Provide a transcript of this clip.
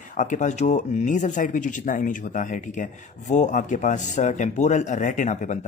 आपके पास जो nasal side पे जो जितना इमेज होता है, ठीक है, वो आपके पास टेम्पोरल रेटिना पे बनता।